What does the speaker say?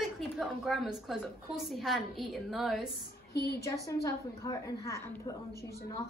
Quickly put on Grandma's clothes. Of course he hadn't eaten those. He dressed himself in coat and hat and put on shoes and off.